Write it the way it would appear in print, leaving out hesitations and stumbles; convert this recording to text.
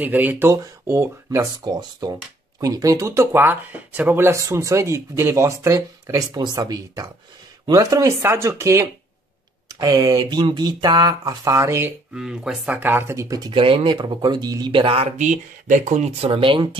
Segreto o nascosto. Quindi, prima di tutto qua c'è proprio l'assunzione delle vostre responsabilità. Un altro messaggio che vi invita a fare questa carta di Petitgrain è proprio quello di liberarvi dai condizionamenti.